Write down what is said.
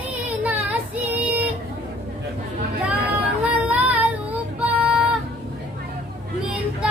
Nasi, janganlah lupa minta.